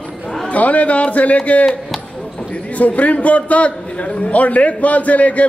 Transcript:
थानेदार से लेके सुप्रीम कोर्ट तक और लेखपाल से लेके।